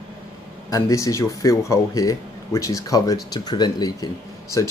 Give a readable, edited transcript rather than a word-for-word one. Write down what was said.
And this is your fill hole here, which is covered to prevent leaking. So